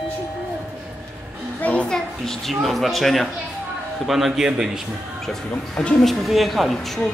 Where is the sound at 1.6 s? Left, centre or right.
Centre.